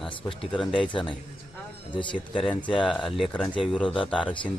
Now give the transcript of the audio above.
स्पष्टीकरण द्यायचं नाही. जो शेतकऱ्यांच्या लेकरांच्या विरोधात आरक्षण.